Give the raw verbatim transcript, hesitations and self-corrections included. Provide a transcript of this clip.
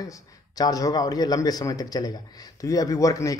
Charge होगा और ये लंबे समय तक चलेगा। तो ये अभी वर्क नहीं।